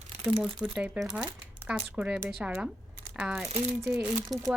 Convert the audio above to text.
একটু মজবুত টাইপের হয়, কাজ করে বেশ আরাম। এই যে এই কুকু।